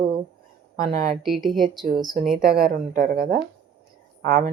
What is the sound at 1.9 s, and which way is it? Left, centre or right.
A woman's voice, right.